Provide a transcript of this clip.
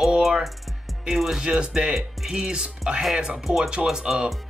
Or it was just that he's has a poor choice of